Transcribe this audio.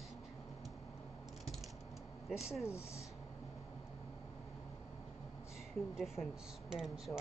This is two different spins, so